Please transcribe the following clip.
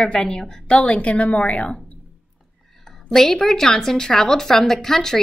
Venue, the Lincoln Memorial. Lady Bird Johnson traveled from the country.